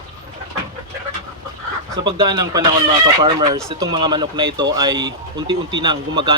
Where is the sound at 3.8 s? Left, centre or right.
Centre.